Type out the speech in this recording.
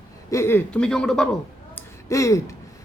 A8। তুমি কি অঙ্কটা পারো? A8।